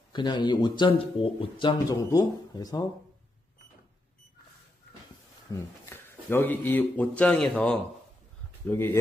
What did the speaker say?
그냥 이 옷장 정도 해서 여기 이 옷장에서 여기.